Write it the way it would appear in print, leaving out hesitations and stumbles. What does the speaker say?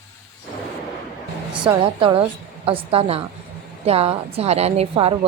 सळ्या तळत असताना त्या झाऱ्याने फार.